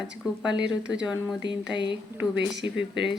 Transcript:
আজ গোপালেরও তো জন্মদিন, তাই একটু বেশি প্রিপারেশন।